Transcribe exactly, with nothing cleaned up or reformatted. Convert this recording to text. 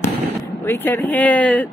We can hear.